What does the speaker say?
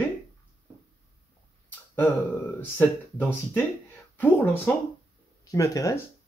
Cette densité pour l'ensemble qui m'intéresse.